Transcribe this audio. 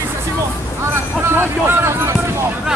Occhio, occhio!